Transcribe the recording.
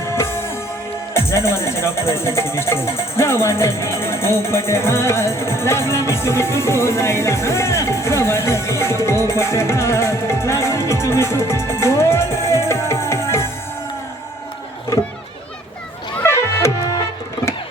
जनावरांचे डॉक्टर आहेत त्यांचे मिस्टर. जवा नवीन पोपट हा लागला मिठू मिठू बोलायला. हा जवा नवीन पोपट हा लागला मिठू मिठू बोलायला.